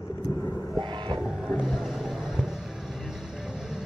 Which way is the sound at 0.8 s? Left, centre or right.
Right.